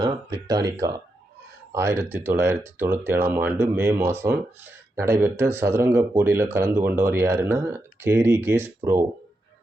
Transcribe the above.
Britannica. 1997ஆம் ஆண்டு மே மாதம் நடைபெற்ற சதுரங்க போட்டியில் கலந்து கொண்டவர் யாருன்னா கேரி கேஸ் bro.